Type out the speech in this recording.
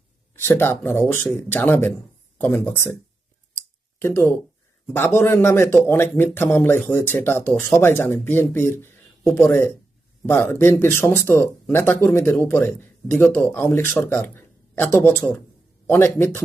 সেটা আপনারা অবশ্যই জানাবেন কমেন্ট বক্সে। কিন্তু বাবরের নামে তো অনেক মিথ্যা মামলাই হয়েছে, এটা তো সবাই জানে। বিএনপির উপরে বা বিএনপির সমস্ত নেতাকর্মীদের উপরে বিগত আওয়ামী লীগ সরকার এত বছর অনেক মিথ্যা।